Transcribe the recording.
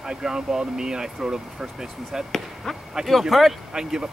I ground ball to me and I throw it over the first baseman's head. I can give up.